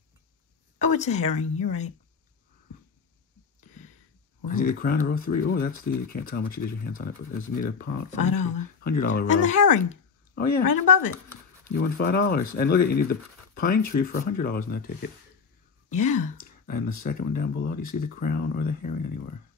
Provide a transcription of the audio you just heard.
Oh, it's a herring. You're right. I see the crown of row 3. Oh, that's the, you can't tell how much it is your hands on it, but there's you need a $5. $100 row. And the herring. Oh, yeah. Right above it. You won $5. And look at, you need the pine tree for $100 in that ticket. Yeah. And the second one down below, do you see the crown or the herring anywhere?